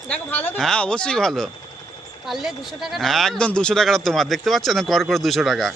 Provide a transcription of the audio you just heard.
দেখো ভালো তো? হ্যাঁ, অবশ্যই ভালো। পারলে 200 টাকা। হ্যাঁ, একদম 200 টাকাটা তোমার, দেখতে পাচ্ছ একদম কর করে 200 টাকা।